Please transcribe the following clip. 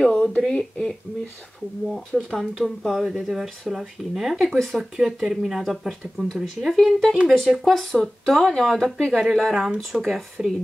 Audrey e mi sfumo soltanto un po', vedete, verso la fine. E questo occhio è terminato, a parte appunto le ciglia finte. Invece qua sotto andiamo ad applicare l'arancio che è Frida.